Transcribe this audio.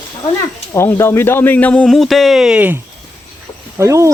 Ako na. Ang dami-daming namumuti. Ayun.